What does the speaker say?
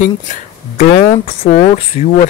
Don't force your.